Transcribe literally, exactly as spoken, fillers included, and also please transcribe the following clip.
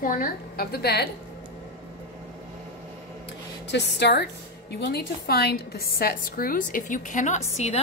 Corner of the bed. To start, you will need to find the set screws. If you cannot see them,